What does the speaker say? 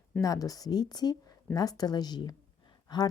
На досвідці, на стелажі.